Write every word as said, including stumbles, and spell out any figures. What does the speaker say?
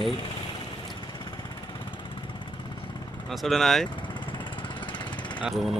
নাই। যমুনা।